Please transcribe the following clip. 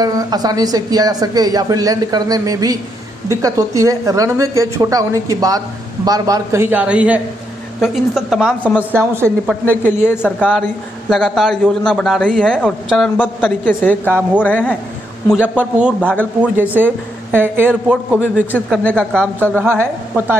आसानी से किया जा सके या फिर लैंड करने में भी दिक्कत होती है। रनवे के छोटा होने की बात बार बार कही जा रही है। तो इन सब तमाम समस्याओं से निपटने के लिए सरकार लगातार योजना बना रही है और चरणबद्ध तरीके से काम हो रहे हैं। मुजफ्फरपुर, भागलपुर जैसे एयरपोर्ट को भी विकसित करने का काम चल रहा है। पता।